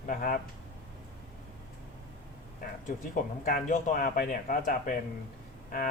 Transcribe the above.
นะครับ จุดที่ผมทำการโยกตัว R ไปเนี่ยก็จะเป็น R